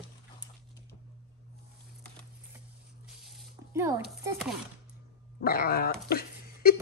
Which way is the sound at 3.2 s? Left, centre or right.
Centre.